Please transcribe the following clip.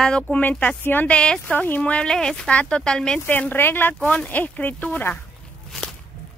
La documentación de estos inmuebles está totalmente en regla con escritura.